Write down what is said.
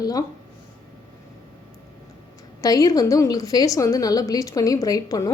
தயிர் வந்து உங்களுக்கு ஃபேஸ் வந்து நல்லா ப்ளீச் பண்ணி பிரைட் பண்ணும்.